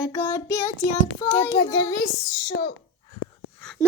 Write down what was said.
Капець, як Ти файно. Подивись, що.